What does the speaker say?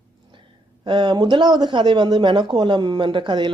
முதலாவது கதை வந்து மெனக்கோலம் என்ற கதையில்.